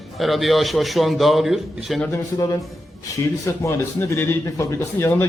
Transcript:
Herhalde yavaş yavaş şu an dağılıyor. Geçenlerde mesela ben Şehir Mahallesi'nde belediye ekmek fabrikasının yanında.